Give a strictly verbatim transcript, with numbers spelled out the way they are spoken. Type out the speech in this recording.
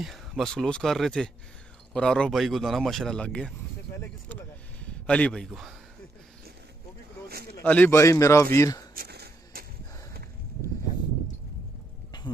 बस क्लोज कर रहे थे और आरफ भाई को दाना माशाल्लाह लग गया। पहले किसको लगा? अली भाई को। अली भाई मेरा वीर।